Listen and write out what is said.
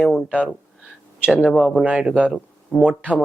ఉంటారు. చంద్రబాబు నాయుడు గారు.